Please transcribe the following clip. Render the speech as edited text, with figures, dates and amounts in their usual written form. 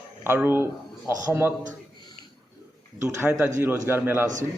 আৰু অসমত দুঠাইত আজি ৰোজগাৰ মেলা আছিল।